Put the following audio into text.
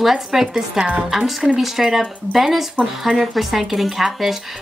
Let's break this down. I'm just gonna be straight up. Ben is 100% getting catfish.